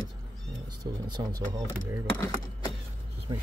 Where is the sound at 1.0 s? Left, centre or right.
Centre.